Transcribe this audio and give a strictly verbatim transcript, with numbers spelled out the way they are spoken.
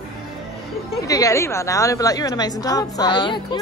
You could get an email now and it'll be like, you're an amazing dancer. Oh, yeah, of course.